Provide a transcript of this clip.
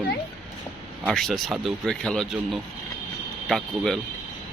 আসছে ছাদে উপরে খেলার জন্য। Taco Bell.